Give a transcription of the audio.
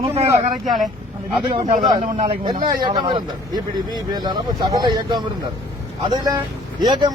கரைச்சாலே அந்த வீடியோ 2-3 நாளைக்கு எல்லா இயக்கமும் இருந்தது. EPDP, எல்லாரும் சகல இயக்கம் இருந்தது. அதுல இயக்கம்.